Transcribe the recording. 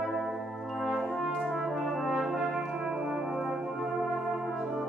(no speech)